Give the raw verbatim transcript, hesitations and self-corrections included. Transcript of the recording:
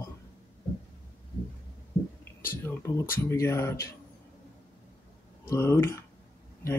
So, but looks like we got load.